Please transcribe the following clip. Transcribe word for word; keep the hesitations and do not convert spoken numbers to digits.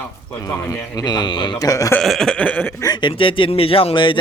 เปิดช่องไอ้เมียเห็นพี่สันเปิดแล้ว เห็นเจจินมีช่องเลย